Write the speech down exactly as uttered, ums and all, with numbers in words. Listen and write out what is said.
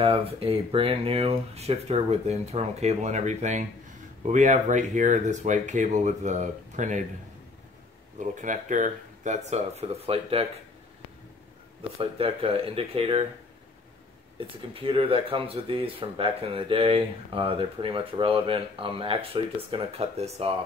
Have a brand new shifter with the internal cable and everything. What we have right here, this white cable with the printed little connector, that's uh, for the flight deck, the flight deck uh, indicator. It's a computer that comes with these from back in the day. Uh, they're pretty much irrelevant. I'm actually just gonna cut this off.